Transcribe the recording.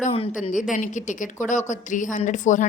ఉంటుంది. దానికి టికెట్ కూడా ఒక 300 400.